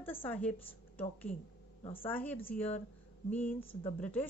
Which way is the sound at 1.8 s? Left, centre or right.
Centre.